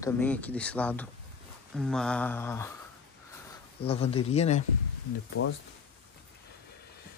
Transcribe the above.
Também aqui desse lado uma lavanderia, né? Um depósito.